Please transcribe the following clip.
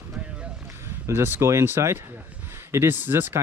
We'll just go inside. It is just kind